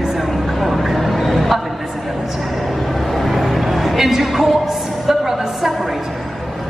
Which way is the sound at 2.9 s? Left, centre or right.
Centre.